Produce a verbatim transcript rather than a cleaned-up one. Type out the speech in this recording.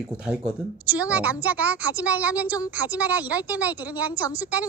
있고 다 있거든? 주영아, 어. 남자가 가지 말라면 좀 가지 마라. 이럴 때 말 들으면 점수 따는.